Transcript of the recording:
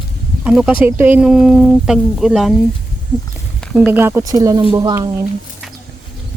Ano kasi ito eh, nung tag-ulan, nung nagakot sila ng buhangin.